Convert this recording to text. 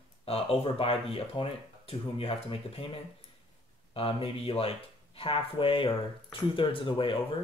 over by the opponent to whom you have to make the payment, maybe like halfway or two-thirds of the way over.